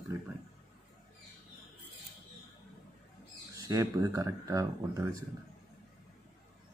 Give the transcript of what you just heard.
Apply பண்ணி shape கரெக்டாக ஒட்ட வச்சுருங்க.